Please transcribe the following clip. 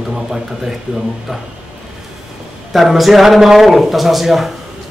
Muutama paikka tehtyä, mutta tämmöisiähän nämä on ollut, tasaisia.